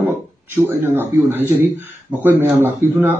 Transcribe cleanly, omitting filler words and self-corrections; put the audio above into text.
ꯁꯨ ꯑꯩꯅ ꯉꯥꯛꯄꯤꯌꯣꯅ ꯍꯥꯏꯖꯔꯤ꯫ ꯃꯈꯣꯏ ꯃꯌꯥꯝ ꯂꯥꯛꯄꯤꯗꯨꯅ꯫